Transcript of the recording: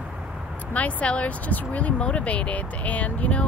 My sellers just really motivated, and you know,